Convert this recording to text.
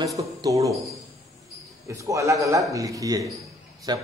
इसको तोड़ो, इसको अलग अलग लिखिए।